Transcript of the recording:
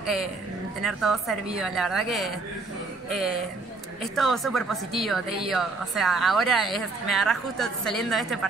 Tener todo servido. La verdad que es todo súper positivo, te digo. O sea, ahora me agarrás justo saliendo de este partido.